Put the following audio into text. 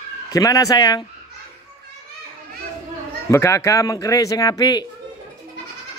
Gimana sayang? Begaga mengkerik sing apik.